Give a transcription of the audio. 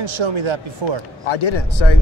Show me that before. I didn't. So.